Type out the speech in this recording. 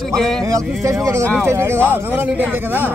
మేము వెళ్తున్న స్టేషన్కే కదా, మీ స్టేషన్ కదా, మెమోరాండం ఇవ్వడానికే కదా.